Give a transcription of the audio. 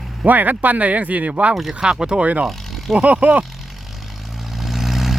ห้วย คันปั่นได้จังซี่นี่ ว่ามันสิคักบ่โทษเนาะ โอ้โห